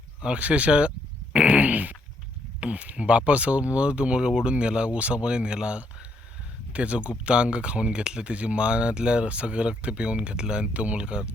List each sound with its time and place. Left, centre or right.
0.2 s speech: centre